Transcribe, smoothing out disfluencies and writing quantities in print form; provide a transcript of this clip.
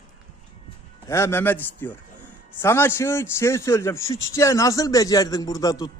He, Mehmet istiyor. Sana şey söyleyeceğim. Şu çiçeği nasıl becerdin burada tut?